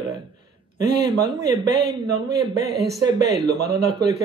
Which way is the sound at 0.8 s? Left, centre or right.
Centre.